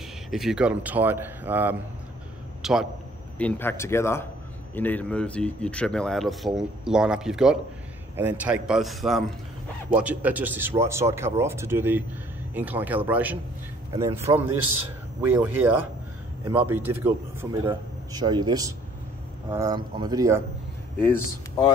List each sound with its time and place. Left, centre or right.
0.3 s a man's voice: centre
15.2 s speech: centre
21.0 s speech: centre